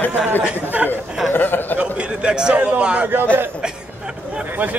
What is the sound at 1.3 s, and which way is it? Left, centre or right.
Speech, left.